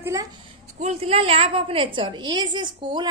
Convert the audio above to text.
ଥିଲା? School ଥିଲା lab of nature. Is school.